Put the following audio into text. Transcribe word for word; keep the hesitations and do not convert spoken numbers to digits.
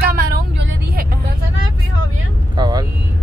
Camarón, yo le dije. Entonces no se fijó bien. Cabal.